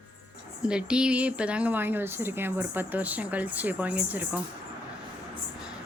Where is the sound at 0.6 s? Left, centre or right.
Centre.